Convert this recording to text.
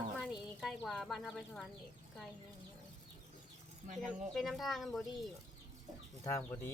มานี่ไกลกว่าบ้านเฮาไปสวรรค์อีกไกลแฮง มาทาง เป็นนำทางมันบ่ดีบ่ ทางบ่ดี